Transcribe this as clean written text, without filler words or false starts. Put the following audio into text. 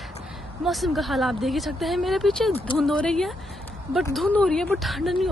मौसम का हाल आप देख ही सकते हैं, मेरे पीछे धुंध हो रही है, बट धुंध हो रही है बट ठंड नहीं।